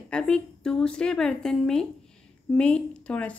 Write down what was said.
अब एक दूसरे बर्तन में मैं थोड़ा सा